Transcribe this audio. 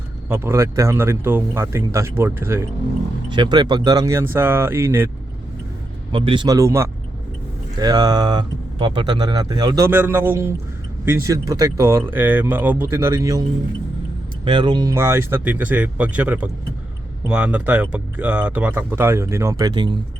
Maprotektahan na rin tong ating dashboard kasi syempre pag darang yan sa init, mabilis maluma. Kaya papalitan na rin natin yan. Although meron akong windshield protector, eh mabuti na rin yung merong maayos na tint kasi pag syempre pag umaandar tayo, pag tumatakbo tayo, hindi naman pwedeng